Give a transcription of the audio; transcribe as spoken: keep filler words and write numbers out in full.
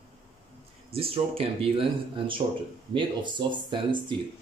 This rope can be lengthened and shortened, made of soft stainless steel.